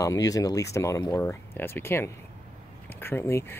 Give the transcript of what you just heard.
Using the least amount of mortar as we can. Currently,